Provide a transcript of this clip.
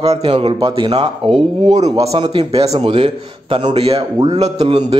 சிவகார்த்திகேயன் அவர்கள் பார்த்தீங்கன்னா ஒவ்வொரு வசனத்தையும் பேசும்போது தன்னுடைய உள்ளத்திலிருந்து.